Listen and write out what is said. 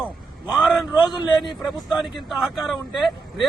వారం రోజులు లేని ప్రభుత్వానికి ఇంత ఆకారం ఉంటే.